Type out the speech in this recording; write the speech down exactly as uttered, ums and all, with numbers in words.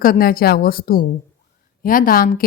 करण्याच्या वस्तू ह्या दान.